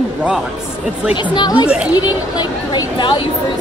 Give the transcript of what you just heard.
Rocks. It's like, it's not like eating like great value fruit.